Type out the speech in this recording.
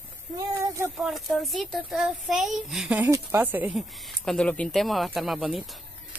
Mira ese portoncito todo feo. Pase. Cuando lo pintemos va a estar más bonito.